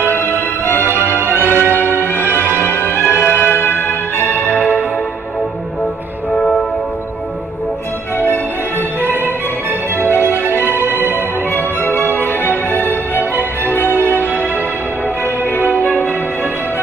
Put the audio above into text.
(no speech)